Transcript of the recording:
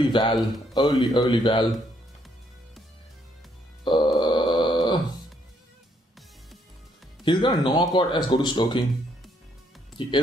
Val, early Val. He's gonna knock out as go to Slowking. He is.